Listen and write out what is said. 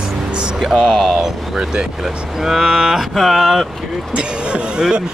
Oh, ridiculous.